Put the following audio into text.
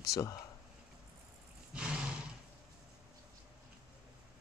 So.